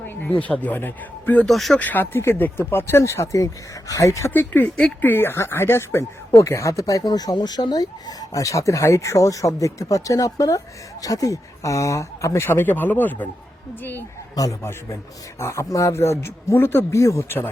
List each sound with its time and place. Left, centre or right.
0.1 s a man's voice: left
1.5 s speech: centre
1.8 s speech: left
3.0 s speech: left
4.3 s speech: left
12.5 s speech: left
14.6 s speech: left
16.9 s speech: left
17.2 s speech: left